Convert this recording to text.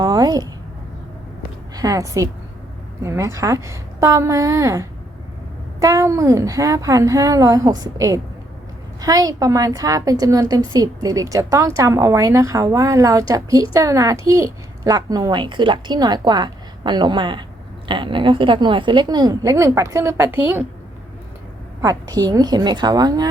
150 เห็นไหมคะ ต่อมา 95,561 ให้ประมาณค่าเป็นจำนวนเต็ม 10 เด็กๆจะต้องจำเอาไว้นะคะว่าเราจะพิจารณาที่หลักหน่วยคือหลักที่น้อยกว่ามันลงมา นั่นก็คือหลักหน่วยคือเลข1เลข1ปัดขึ้นหรือปัดทิ้ง ปัดทิ้งเห็นไหมคะว่าง่าย